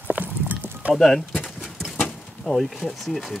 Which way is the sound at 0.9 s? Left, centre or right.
Centre.